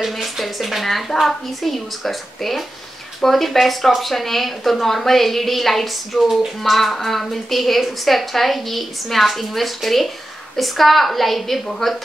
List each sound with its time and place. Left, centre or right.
0.0 s a woman's voice: centre
6.2 s a woman's voice: centre